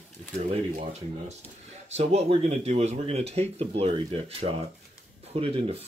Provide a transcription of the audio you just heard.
If you're a lady watching this. So what we're going to do is we're going to take the blurry dick shot, put it into